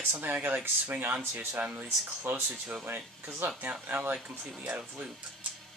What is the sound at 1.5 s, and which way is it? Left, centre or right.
Speech, right.